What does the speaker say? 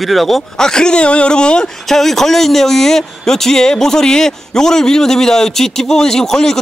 밀으라고? 아, 그러네요, 여러분. 자, 여기 걸려있네, 여기. 요 뒤에 모서리. 요거를 밀면 됩니다. 뒷부분에 지금 걸려있거든요.